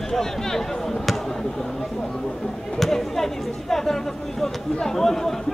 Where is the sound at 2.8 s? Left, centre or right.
Centre.